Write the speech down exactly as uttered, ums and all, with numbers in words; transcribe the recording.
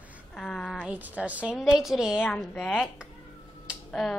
Uh, it's the same day today. I'm back. Uh,